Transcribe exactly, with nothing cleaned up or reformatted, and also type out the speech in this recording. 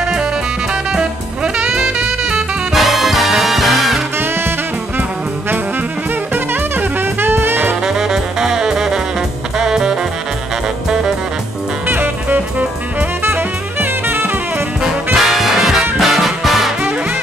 (no speech)